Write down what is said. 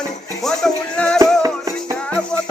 పోత ఉన్నారు. రంగా పోత.